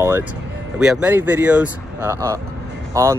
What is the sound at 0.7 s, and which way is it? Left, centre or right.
Speech, centre.